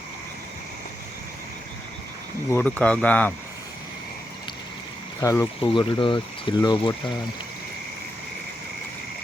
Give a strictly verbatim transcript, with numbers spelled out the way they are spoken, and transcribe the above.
ગોડકા ગામ, તાલુકો ગઢડા, જિલ્લો બોટાદ.